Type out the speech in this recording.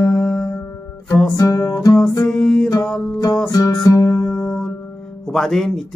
فا صول لا سي لا لا صول صول. وبعدين.